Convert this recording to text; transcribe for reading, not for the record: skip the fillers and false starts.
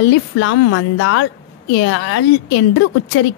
அலிஃப் லாம் வந்தால் அல் என்று உச்சரிக்க.